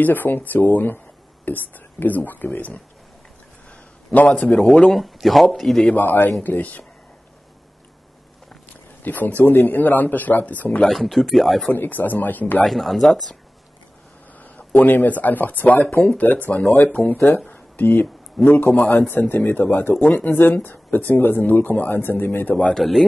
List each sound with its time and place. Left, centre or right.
0.0 s speech: left
4.6 s speech: centre
4.9 s speech: centre
5.9 s speech: left
9.0 s speech: left
10.9 s speech: centre
11.7 s speech: left
12.6 s speech: centre
14.4 s speech: left
17.5 s a sound: left
18.4 s speech: left
20.5 s speech: left
22.8 s speech: centre